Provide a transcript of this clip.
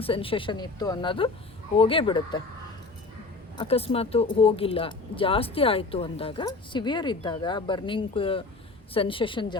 Sensation ಇತ್ತು ಅನ್ನೋದು ಹೋಗೇ ಬಿಡುತ್ತೆ. ಅಕಸ್ಮಾತು ಹೋಗಿಲ್ಲ, ಜಾಸ್ತಿ ಆಯಿತು ಅಂದಾಗ, ಸಿವಿಯರ್ ಇದ್ದಾಗ, ಬರ್ನಿಂಗ್ ಸೆನ್ಸೇಷನ್.